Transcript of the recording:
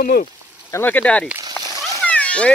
Move. And look at Daddy. Wait.